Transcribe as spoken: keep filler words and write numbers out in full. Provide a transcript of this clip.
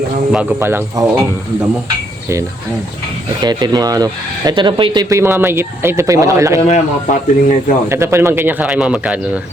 Bago pa lang. Oo, ang damo. Ayan. Ayan. Okay, ito yung mga ano. Ito na po, ito po yung mga mahigit. Ay, ito po yung malaki. Oo, ito naman yung mga patining na ito. Ito po naman ganyan kalaki mga magkano na.